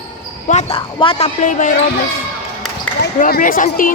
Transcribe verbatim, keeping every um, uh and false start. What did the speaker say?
What a, what a play by Robles. Robles ang.